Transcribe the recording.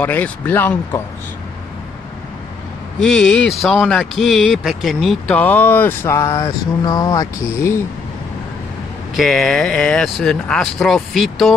Blancos. Y son aquí pequeñitos, es uno aquí, que es un astrofito